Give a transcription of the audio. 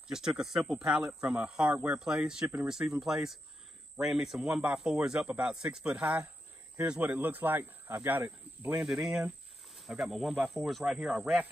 Just took a simple pallet from a hardware place, shipping and receiving place, ran me some 1x4s up about 6 foot high. Here's what it looks like. I've got it blended in. I've got my 1x4s right here. I wrapped